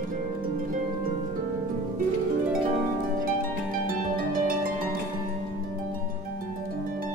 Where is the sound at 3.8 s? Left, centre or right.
Right.